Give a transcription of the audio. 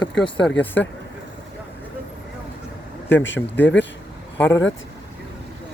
Yakıt göstergesi demişim. Devir, hararet.